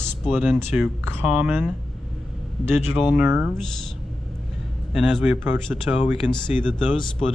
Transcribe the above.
Split into common digital nerves. And as we approach the toe, we can see that those split.